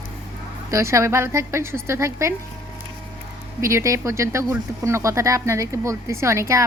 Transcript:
তো সবাই ভালো থাকবেন, সুস্থ থাকবেন। ভিডিওটা এ পর্যন্ত। গুরুত্বপূর্ণ কথাটা আপনাদেরকে বলতেছি, অনেকে।